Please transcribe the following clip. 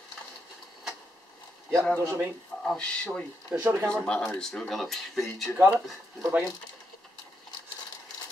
Yeah, don't show me. I'll show you. Here, show the camera. Doesn't matter, he's still gonna beat you. Got it? Put it back in.